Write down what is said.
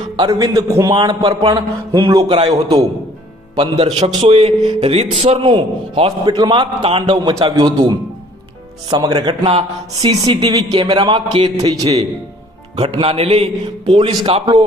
અરવિંદ ખુમાણ પર પણ હુમલો કરાયો હતો. 15 શખ્સોએ રીતસરનું હોસ્પિટલમાં તાંડવ મચાવ્યું હતું. સમગ્ર ઘટના સીસીટીવી કેમેરામાં કેદ થઈ છે. ઘટનાને લઈ પોલીસ કાફલો.